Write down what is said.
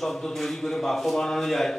শব্দ তৈরি করে বাক্য বানানো যায়।